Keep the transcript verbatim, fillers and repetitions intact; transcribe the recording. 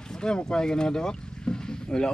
Ano mo kuha gani daot? Wala.